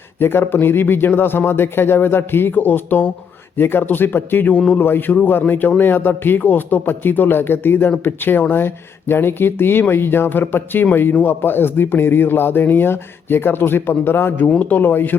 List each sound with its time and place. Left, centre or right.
0.2 s a man's voice: left